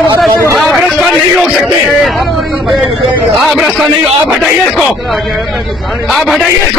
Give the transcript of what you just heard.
आप रास्ता नहीं रोक सकते, आप रास्ता नहीं, आप हटाइए इसको, आप हटाइए इसको।